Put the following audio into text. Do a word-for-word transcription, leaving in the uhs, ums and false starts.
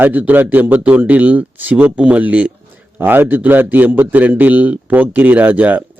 ஆயிரத்தி தொள்ளாயிரத்தி எண்பத்தி ஒன்றில் சிவப்பு மல்லி, ஆயிரத்தி தொள்ளாயிரத்தி எண்பத்தி ரெண்டில் போக்கிரி ராஜா.